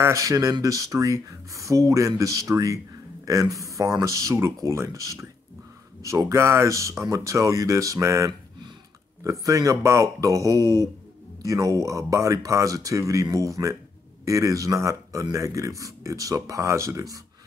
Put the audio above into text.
Fashion industry, food industry, and pharmaceutical industry. So guys, I'm gonna tell you this, man. The thing about the whole, body positivity movement, it is not a negative. It's a positive.